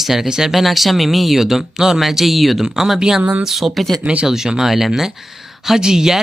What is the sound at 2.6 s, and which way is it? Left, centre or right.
Speech, centre.